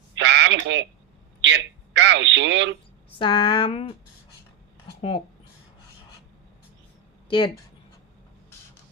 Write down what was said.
36790 367